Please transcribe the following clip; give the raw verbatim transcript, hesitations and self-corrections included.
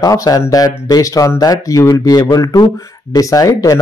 Offs, and that based on that you will be able to decide. You know.